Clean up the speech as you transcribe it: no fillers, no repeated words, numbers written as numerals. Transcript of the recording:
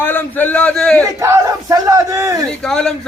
காலம் செல்லாது. இனி காலம் செல்லாது. இனி காலம்.